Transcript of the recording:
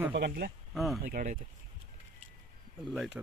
ಕಾಣ್ತಲೆ? ಹಾಂ. ಅದಕ್ಕೆ ಕೆಳಗಡೆ ಐತೆ. ಎಲ್ಲ ಐತೆ.